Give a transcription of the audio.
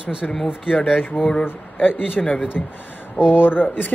इसमें से रिमूव किया, डैशबोर्ड और each and everything. और इसके।